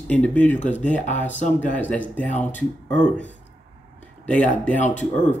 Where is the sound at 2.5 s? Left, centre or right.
Left.